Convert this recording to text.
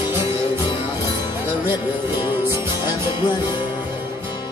The red rose and the briar.